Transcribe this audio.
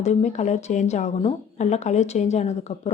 அதுவுமே colour change ஆகணும். நல்லா கலர் சேஞ்ச் ஆனதுக்கப்புறம்.